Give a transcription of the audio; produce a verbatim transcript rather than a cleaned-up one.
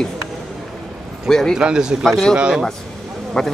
Voy a abrir. Encontrando ese Va a tener dos clausurado. problemas. Va a tener